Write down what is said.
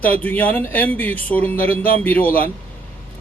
Dünyanın en büyük sorunlarından biri olan.